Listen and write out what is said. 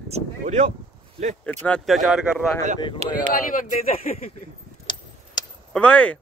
Oreo ले। इतना अत्याचार कर रहा है, देख लो यार। गाली बक दे दे। भाई।